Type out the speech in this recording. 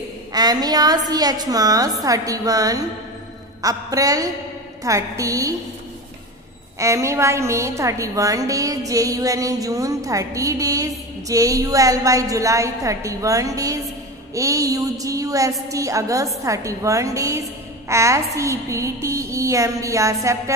MARCH March 31, April 30, MAY May 31 days, JUNE June 30 days, JULY July 31 days, AUGUST August 31 days, SEPTEMBER September.